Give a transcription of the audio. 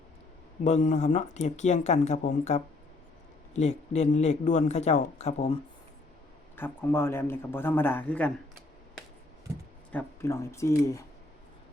เบิ่งนะครับเนาะเทียบเคียงกันครับผมกับ เลขเด่นเลขด่วนเขาเจ้าครับผม ครับของบ่าวแหลมเนี่ยก็บ่ธรรมดาคือกัน ครับพี่น้อง FC